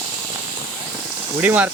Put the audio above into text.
उडी मार.